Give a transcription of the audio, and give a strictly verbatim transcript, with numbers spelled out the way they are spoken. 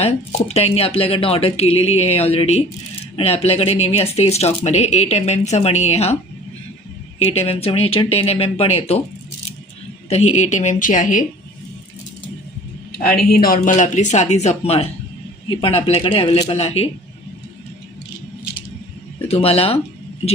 खूप ताईंनी आपल्याकडनं ऑर्डर केलेली आहे ऑलरेडी आणि आपल्याकडे नेहमी असते ही स्टॉकमध्ये. एट एम एमचा मणी आहे हा. एट एम एमचा मणी, ह्याच्यात ten M M पण येतो. तर ही एट एम एमची आहे आणि ही नॉर्मल आपली साधी जपमाळ, ही पण आपल्याकडे अवेलेबल आहे. तर तुम्हाला.